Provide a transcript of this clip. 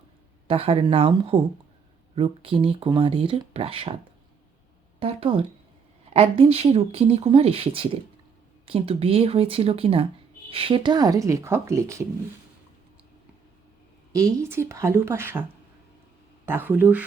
তাহার নাম হোক রুক্মিণী কুমারের প্রাসাদ। তারপর একদিন সে রুক্মিণী কুমার এসেছিলেন, কিন্তু বিয়ে হয়েছিল কিনা সেটা আর লেখক লেখেননি। এই যে ভালোবাসা, তা হলো।